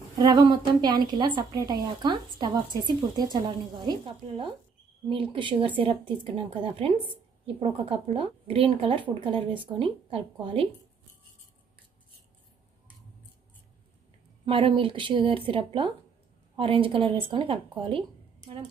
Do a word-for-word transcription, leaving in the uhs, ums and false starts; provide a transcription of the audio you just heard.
రవ్వ మొత్తం ప్యాన్కి ఇలా సపరేట్ అయ్యాక స్టవ్ ఆఫ్ చేసి పూర్తిగా చల్లారనివ్వాలి. కప్పులలో milk sugar syrup తీసుకున్నాం కదా ఫ్రెండ్స్. ఇప్పుడు ఒక కప్పులో green colour food colour వేసుకొని కలుపుకోవాలి. మరో మిల్క్ షుగర్ సిరప్లో ఆరెంజ్ కలర్ వేసుకొని కలుపుకోవాలి. మనం